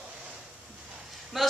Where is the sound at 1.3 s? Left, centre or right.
Centre.